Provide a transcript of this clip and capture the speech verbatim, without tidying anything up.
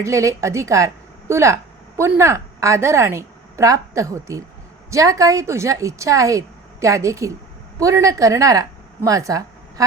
पडलेले अधिकार तुला पुन्हा आदराने प्राप्त होतील. ज्या काही तुझ्या इच्छा आहेत त्या देखील पूर्ण करणारा माझा हा.